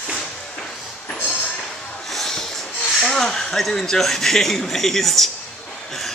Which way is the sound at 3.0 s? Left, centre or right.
Centre.